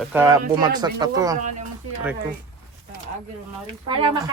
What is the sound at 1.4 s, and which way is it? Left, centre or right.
Speech, right.